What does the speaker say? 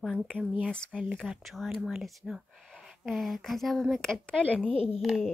ባንክም ያስፈልጋችኋል ማለት ነው። ከዛ በመቀጠል እኔ ይሄ